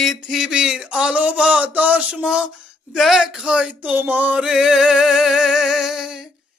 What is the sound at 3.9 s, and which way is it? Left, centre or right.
Music, right.